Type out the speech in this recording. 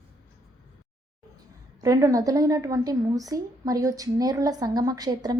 రెండు నదులైనటువంటి మూసి మరియు చిన్నేరుల సంగమ క్షేత్రం.